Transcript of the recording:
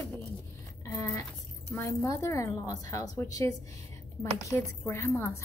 At my mother-in-law's house, which is my kid's grandma's.